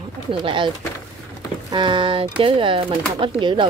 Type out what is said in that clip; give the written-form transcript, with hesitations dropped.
Ít ngược lại, ừ. Chứ mình không ít giữ đồ.